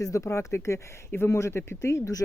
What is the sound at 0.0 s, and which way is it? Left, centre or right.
Speech, left.